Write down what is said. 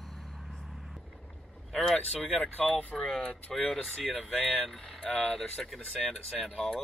All right, so we got a call for a Toyota Sienna van. They're stuck in the sand at Sand Hollow.